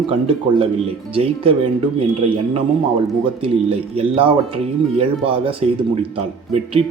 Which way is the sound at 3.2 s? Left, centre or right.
Centre.